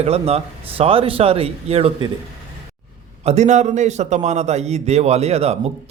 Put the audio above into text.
ಗಳನ್ನು ಸಾರಿ ಸಾರಿ ಹೇಳುತ್ತಿದೆ. 16ನೇ ಶತಮಾನದ ಈ ದೇವಾಲಯದ ಮುಖ್ಯ.